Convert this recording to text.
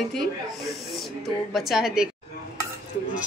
थी तो बचा है, देख। तो।